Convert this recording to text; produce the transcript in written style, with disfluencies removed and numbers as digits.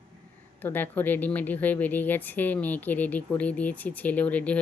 তো দেখো রেডিমেডি হয়ে বেরিয়ে গেছে, মেয়েকে রেডি করিয়ে দিয়েছি, ছেলেও রেডি হয়ে।